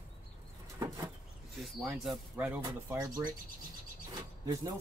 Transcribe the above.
It just lines up right over the fire brick. There's no